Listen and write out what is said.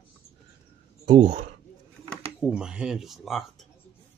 Ooh, my hand just locked.